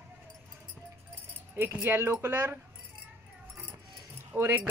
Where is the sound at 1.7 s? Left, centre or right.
Right.